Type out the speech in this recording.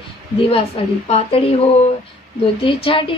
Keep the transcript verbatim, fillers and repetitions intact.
દિવાસળી પાતળી હોય, દૂધી જાડી.